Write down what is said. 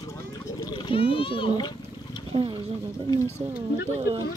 Đúng rồi. Rồi rồi rồi nó sẽ.